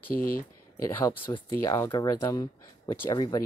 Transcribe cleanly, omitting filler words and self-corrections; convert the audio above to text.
It helps with the algorithm, which everybody